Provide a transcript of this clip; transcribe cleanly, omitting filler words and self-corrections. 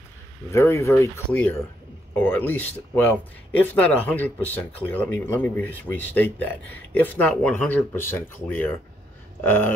Very, very clear, or at least, well, if not 100% clear, let me restate that. If not 100% clear,